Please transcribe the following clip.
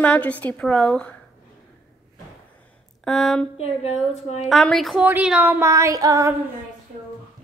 Majesty Pro. There goes my. I'm recording on my.